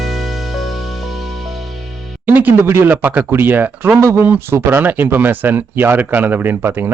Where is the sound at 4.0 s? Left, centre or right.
Right.